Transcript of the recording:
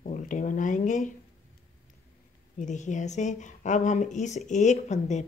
उल्टे बनाएंगे। ये देखिए ऐसे। अब हम इस एक फंदे।